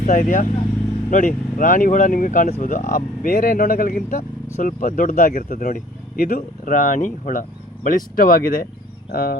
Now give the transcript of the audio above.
ಇದೆಯಾ ನೋಡಿ, ರಾಣಿ ಹುಳ ನಿಮಗೆ ಕಾಣಿಸ್ಬೋದು. ಆ ಬೇರೆ ನೊಣಗಳಿಗಿಂತ ಸ್ವಲ್ಪ ದೊಡ್ಡದಾಗಿರ್ತದೆ ನೋಡಿ. ಇದು ರಾಣಿ ಹುಳ, ಬಲಿಷ್ಠವಾಗಿದೆ.